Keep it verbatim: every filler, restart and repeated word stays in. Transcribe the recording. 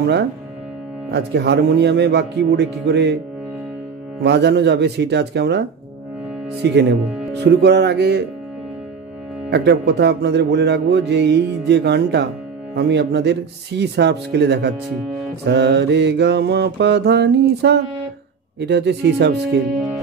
আমরা আজকে হারমোনিয়ামে বা কিবোর্ডে কী করে বাজানো যাবে সেটা আজকে আমরা শিখে নেব। শুরু করার আগে একটা কথা আপনাদের বলে রাখবো যে এই যে গানটা আমি আপনাদের সি শার্প স্কেলে দেখাচ্ছি, সা রে গা মা পা ধা নি সা, এটা হচ্ছে C sharp scale.